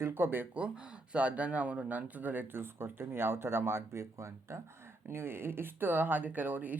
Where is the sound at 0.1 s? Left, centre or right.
Right.